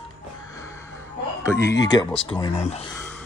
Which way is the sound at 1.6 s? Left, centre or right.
Left.